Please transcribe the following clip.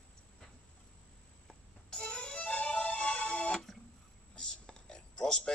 And Prospect.